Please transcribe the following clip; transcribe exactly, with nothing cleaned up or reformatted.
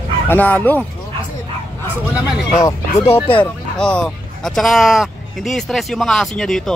Panalo. Oo, kasi aso ko naman eh. Oh, good offer. Oh. At saka hindi stress yung mga aso niya dito.